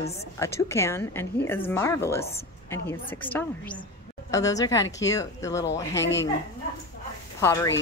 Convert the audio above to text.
A toucan, and he is marvelous, and he is $6. Oh, those are kind of cute, the little hanging pottery.